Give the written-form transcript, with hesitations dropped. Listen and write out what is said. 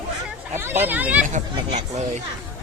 แอปเปิลอย่างเงี้ยครับหลักๆเลย